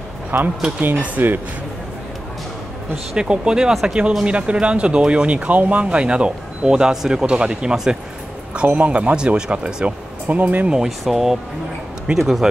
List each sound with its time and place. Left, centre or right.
0.3 s speech: right
0.9 s speech: right
3.2 s speech: centre
8.6 s speech: right
9.1 s speech: centre
9.8 s speech: right
10.7 s speech: centre